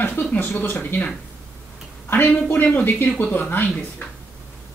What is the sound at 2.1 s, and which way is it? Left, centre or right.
Speech, left.